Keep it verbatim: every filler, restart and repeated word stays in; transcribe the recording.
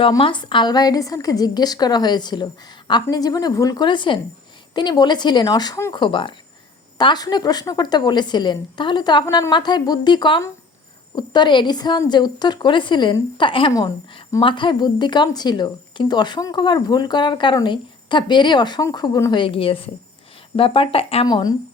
Thomas Alva এডিসনকে জিজ্ঞেস করা হয়েছিল, আপনি জীবনে ভুল করেছেন? তিনি বলেছিলেন, অসংখ্যবার। তা শুনে প্রশ্নকর্তা বলেছিলেন, তাহলে তো আপনার মাথায় বুদ্ধি কম। উত্তরে এডিসন যে উত্তর করেছিলেন তা এমন, মাথায় বুদ্ধি কম ছিল, কিন্তু অসংখ্যবার ভুল করার কারণে তা বেড়ে অসংখ্য গুণ হয়ে গিয়েছে। ব্যাপারটা এমন।